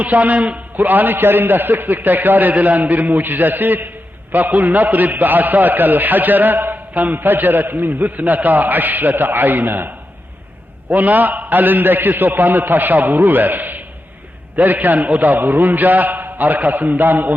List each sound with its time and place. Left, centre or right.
0.0 s a man's voice: right